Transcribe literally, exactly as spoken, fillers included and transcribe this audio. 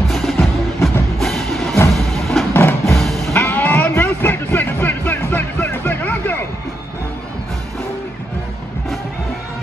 Ah, now second, second, second, second, second, second, second. Let's go.